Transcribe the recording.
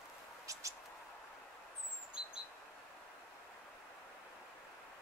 (no speech)